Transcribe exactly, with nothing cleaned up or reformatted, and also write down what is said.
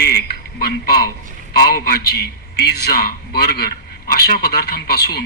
Cake, बनपाव, pav bhaji, pizza, burger अशा पदार्थांपासून.